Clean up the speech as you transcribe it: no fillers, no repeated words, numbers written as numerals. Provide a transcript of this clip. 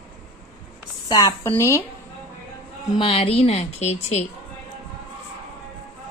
સાપને મારી નાખે છે.